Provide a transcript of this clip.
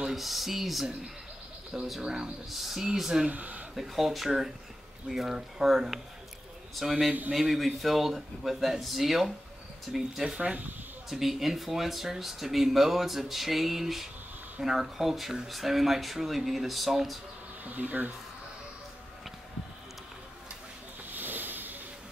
Season those around us, season the culture we are a part of. So we may be filled with that zeal to be different, to be influencers, to be modes of change in our cultures, that we might truly be the salt of the earth.